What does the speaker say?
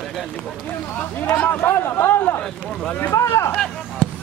Μπάλα, μπάλα! Μπάλα!